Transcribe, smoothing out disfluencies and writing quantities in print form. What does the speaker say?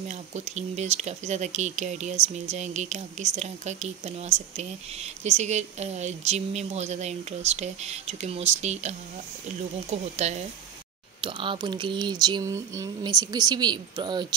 में आपको theme based काफ़ी ज़्यादा केक के आइडियाज़ मिल जाएंगे कि आप किस तरह का केक बनवा सकते हैं। जैसे अगर जिम में बहुत ज़्यादा इंटरेस्ट है, जो कि मोस्टली लोगों को होता है, तो आप उनके लिए जिम में से किसी भी।